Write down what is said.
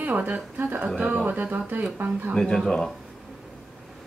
因为他的耳朵，我的 daughter 有帮他。没这样做啊。